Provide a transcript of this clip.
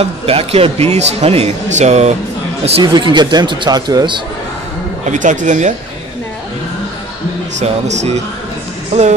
Backyard Bees Honey. So let's see if we can get them to talk to us. Have you talked to them yet? No. So let's see. Hello.